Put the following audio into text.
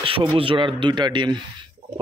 সবুজ জোড়ার দুইটা ডিম।